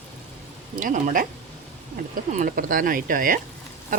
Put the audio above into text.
പിന്നെ നമ്മുടെ അടുത്ത് നമ്മുടെ പ്രധാന ഐറ്റമായ.